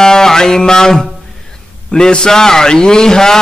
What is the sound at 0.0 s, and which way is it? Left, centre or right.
Music, centre.